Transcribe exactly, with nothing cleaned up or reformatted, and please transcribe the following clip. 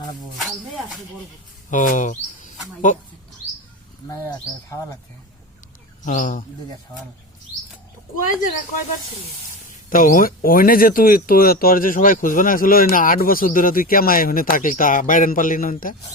ও ও মেয়ে আছে, ছাওয়াল আছে। ও। দুইটা ছাওয়াল। কয় জায়গা কয়বার ছিল? তা ওইনে যে তুই তুই- তোর যে সবাই খুঁজবে না আসলে, ওই না আট বছর ধরে তুই কেমায় ওখানে থাকলি, তা বাইরেন পারলি না ওইটা?